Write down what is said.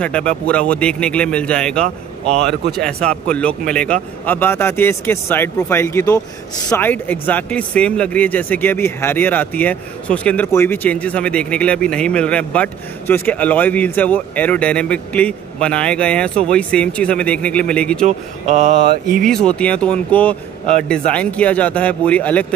Setup है पूरा वो देखने के लिए मिल जाएगा और कुछ ऐसा आपको लुक मिलेगा। अब बात आती है इसके साइड प्रोफाइल की, तो side exactly same लग रही है जैसे कि अभी हैरियर आती है। सो उसके अंदर कोई भी चेंजेस हमें देखने के लिए अभी नहीं मिल रहे हैं, बट जो इसके अलॉय व्हील्स है वो एरोडायनेमिकली बनाए गए हैं। सो वही सेम चीज़ हमें देखने के लिए मिलेगी। जो ईवीज़ होती हैं तो उनको डिज़ाइन किया जाता है पूरी अलग।